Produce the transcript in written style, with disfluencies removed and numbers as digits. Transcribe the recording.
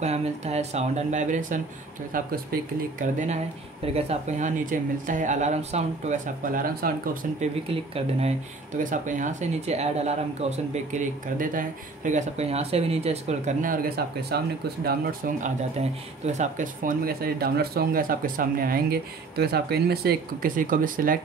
यहाँ मिलता है sound and vibration, तो वैसे आपको इस पर क्लिक कर देना है। फिर कैसे आपको यहाँ नीचे मिलता है अलार्म साउंड, तो वैसे आपको अलार्म साउंड के ऑप्शन पे भी क्लिक कर देना है। तो वैसे आपको यहाँ से नीचे ऐड अलार्म के ऑप्शन पे क्लिक कर देता है। फिर कैसे आपको यहाँ से भी नीचे स्क्रॉल करना है और कैसे आपके सामने कुछ डाउनलोड सॉन्ग आ जाते हैं। तो वैसे आपके इस फ़ोन में कैसे डाउनलोड सॉन्ग ऐसे आपके सामने आएंगे। तो वैसे आपको इनमें से किसी को भी सिलेक्ट।